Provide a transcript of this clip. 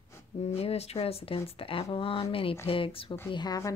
Newest residents, the Avalon Minipigs, will be having